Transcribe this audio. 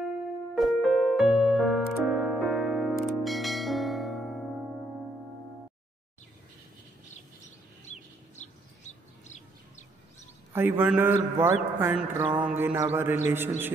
I wonder what went wrong in our relationship.